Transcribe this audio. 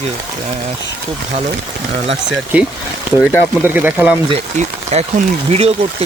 খুব ভালো লাগছে আর কি। তো এটা আপনাদেরকে দেখালাম যে এখন ভিডিও করতে।